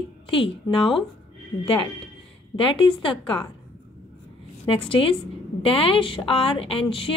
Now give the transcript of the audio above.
Thi. Now that. That is the car. Next is dash are ancient.